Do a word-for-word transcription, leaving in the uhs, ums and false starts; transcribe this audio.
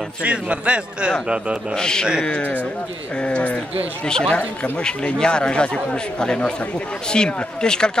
Cizmă, vestă. Da, da, da. Și deci era cămășile nearanjate cum sunt ale noastre acum, simplă. Deci călca.